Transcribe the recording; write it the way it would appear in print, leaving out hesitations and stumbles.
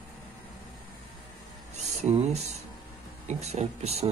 Sinus x à la puissance.